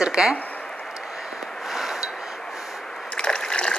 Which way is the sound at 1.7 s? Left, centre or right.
Centre.